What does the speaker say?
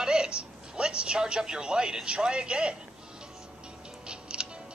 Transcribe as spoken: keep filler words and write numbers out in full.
It. Let's charge up your light and try again.